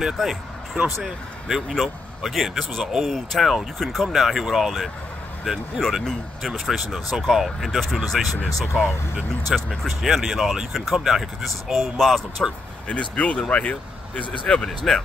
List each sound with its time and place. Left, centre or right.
0.0 s speech: centre
12.8 s speech: left